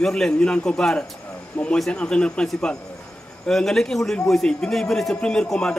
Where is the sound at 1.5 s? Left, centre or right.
Left.